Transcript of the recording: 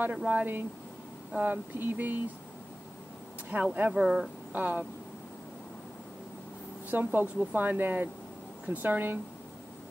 Riding PEVs. However, some folks will find that concerning.